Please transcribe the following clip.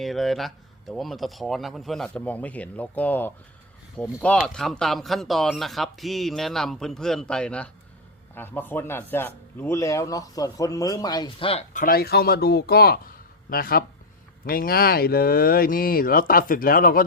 เลยนะ แต่ว่ามันสะท้อนนะเพื่อนๆอาจจะมองไม่เห็นแล้วก็ ผมก็ทำตามขั้นตอนนะครับที่แนะนำเพื่อนๆไปนะ อ่ะบางคนอาจจะรู้แล้วเนาะส่วนคนมือใหม่ ถ้าใครเข้ามาดูก็ นะครับ ง่ายๆเลยนี่เราตัดเสร็จแล้วเราก็